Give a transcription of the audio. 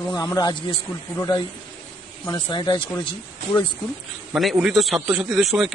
এবং আমরা আজকে স্কুল পুরোটাই মানে স্যানিটাইজ করেছি, পুরো স্কুল। মানে উনি তো ছাত্রছাত্রীদের সঙ্গে।